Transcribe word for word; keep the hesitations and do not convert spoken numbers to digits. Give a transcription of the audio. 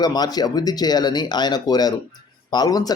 మార్చి అభివృద్ధి చేయాలని ఆయన కోరారు. పాల్వంచ.